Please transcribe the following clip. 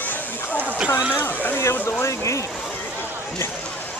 You called a timeout. How do you have a delay game? Yeah.